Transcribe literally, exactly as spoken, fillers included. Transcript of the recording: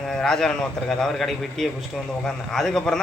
ராஜாண்ணன் ஒருத்தர் இருக்காரு, அவர் கடைக்கு போய் டீயை குடிச்சிட்டு வந்து உட்காந்தேன். அதுக்கப்புறம் தான்.